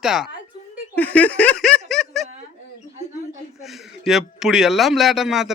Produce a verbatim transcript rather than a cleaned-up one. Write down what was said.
எப்படி எல்லாம் பிளேட்டை மாத்திர.